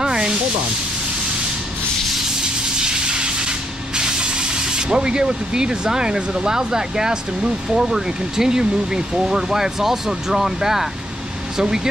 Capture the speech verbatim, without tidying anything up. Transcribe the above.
Hold on. What we get with the V design is it allows that gas to move forward and continue moving forward while it's also drawn back. So we get